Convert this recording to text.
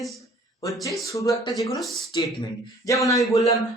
হচ্ছে শুধু একটা যে কোনো স্টেটমেন্ট। যেমন আমি বললাম।